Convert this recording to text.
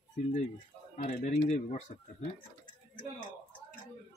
Seal যাইব, আরে Bering যাইব বর্ষার, হ্যাঁ।